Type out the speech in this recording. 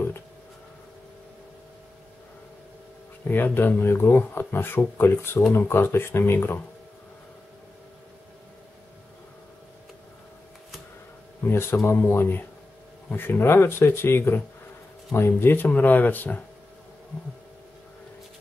Я данную игру отношу к коллекционным карточным играм. Мне самому они очень нравятся, эти игры. Моим детям нравятся.